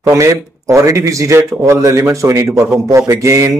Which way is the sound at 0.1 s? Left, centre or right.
Right.